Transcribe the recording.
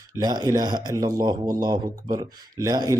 ലാ ഇലാഹ ഇല്ലല്ലാഹു അല്ലാഹു അക്ബർ, ലാ.